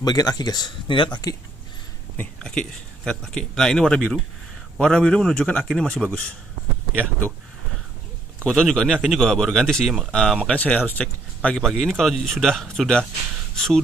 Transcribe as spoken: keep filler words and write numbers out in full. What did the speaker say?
Bagian aki guys. Ini lihat aki. Nih, aki, lihat aki. Nah, ini warna biru. Warna biru menunjukkan aki ini masih bagus. Ya, tuh. Kebetulan juga ini akinya juga baru ganti sih, uh, makanya saya harus cek pagi-pagi ini. Kalau sudah sudah sudah.